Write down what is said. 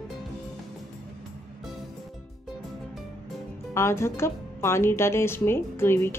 आधा कप पानी डालें इसमें ग्रेवी।